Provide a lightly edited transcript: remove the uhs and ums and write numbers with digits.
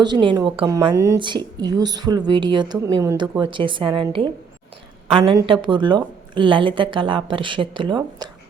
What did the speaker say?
రోజు నేను ఒక మంచి యూస్ఫుల్ వీడియోతో మీ ముందుకు వచ్చేసానండి. అనంతపూర్లో లలిత కళా పరిషత్తులో.